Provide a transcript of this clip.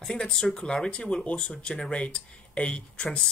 I think that circularity will also generate a